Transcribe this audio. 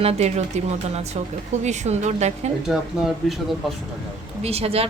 1.5 রতির মতন আছে। ওকে, খুবই সুন্দর দেখেন। এটা আপনার 20,500 টাকা। 20,000।